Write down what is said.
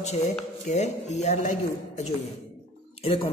છે કે ઈઆર લાગ્યું એ જોઈએ. એટલે.